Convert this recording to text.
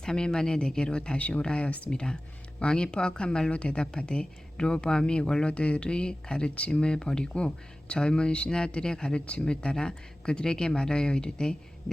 3일 만에 내게로 다시 오라 하였습니다. 왕이 포악한 말로 대답하되 르호보암이 원로들의 가르침을 버리고 젊은 신하들의 가르침을 따라 그들에게 말하여 이르되.